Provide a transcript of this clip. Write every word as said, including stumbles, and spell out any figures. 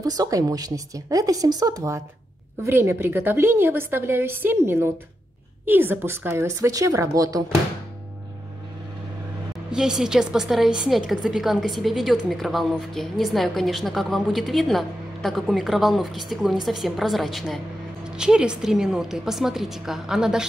Высокой мощности, это семьсот ватт. Время приготовления выставляю семь минут. И запускаю эс вэ че в работу. Я сейчас постараюсь снять, как запеканка себя ведет в микроволновке. Не знаю, конечно, как вам будет видно, так как у микроволновки стекло не совсем прозрачное. Через три минуты, посмотрите-ка, она дошла.